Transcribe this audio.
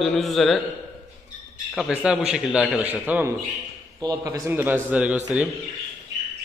Gördüğünüz üzere kafesler bu şekilde arkadaşlar, tamam mı? Dolap kafesini de ben sizlere göstereyim.